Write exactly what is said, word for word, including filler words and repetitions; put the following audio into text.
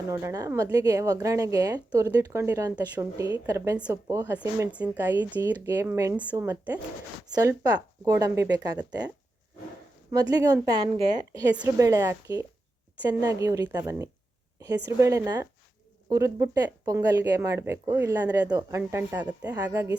ನೋಡೋಣ. ಮೊದಲಿಗೆ ಒಗ್ಗರಣೆಗೆ ತುರಿದಿಟ್ಕೊಂಡಿರೋಂಥ ಶುಂಠಿ, ಕರ್ಬೇವಿನ ಸೊಪ್ಪು, ಹಸಿಮೆಣಸಿನ್ಕಾಯಿ, ಜೀರಿಗೆ, ಮೆಣಸು ಮತ್ತು ಸ್ವಲ್ಪ ಗೋಡಂಬಿ ಬೇಕಾಗುತ್ತೆ. ಮೊದಲಿಗೆ ಒಂದು ಪ್ಯಾನ್ಗೆ ಹೆಸರುಬೇಳೆ ಹಾಕಿ ಚೆನ್ನಾಗಿ ಹುರಿತಾ ಬನ್ನಿ. ಹೆಸರುಬೇಳೆನ ಹುರಿದ್ಬಿಟ್ಟೆ ಪೊಂಗಲ್ಗೆ ಮಾಡಬೇಕು, ಇಲ್ಲಾಂದರೆ ಅದು ಅಂಟಂಟಾಗುತ್ತೆ. ಹಾಗಾಗಿ.